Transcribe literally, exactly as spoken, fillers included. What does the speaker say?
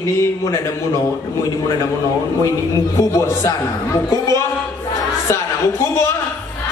Ni munene muno, muini munene muno, muini mkubwa sana, mkubwa sana, mkubwa.